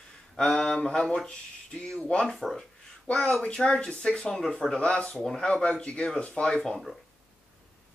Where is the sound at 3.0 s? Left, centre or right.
Left.